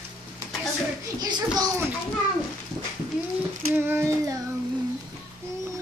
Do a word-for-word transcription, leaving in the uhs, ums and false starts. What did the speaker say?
Here's her, here's her bone. I know.